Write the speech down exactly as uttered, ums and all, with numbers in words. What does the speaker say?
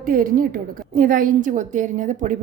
കൊത്തി അരിഞ്ഞ് ഇട്ട് കൊടുക്കുക. ഇതാ ഇഞ്ചി കൊത്തി അരിഞ്ഞത് പൊടി.